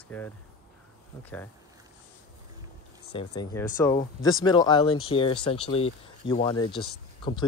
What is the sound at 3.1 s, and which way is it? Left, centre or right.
Speech, centre.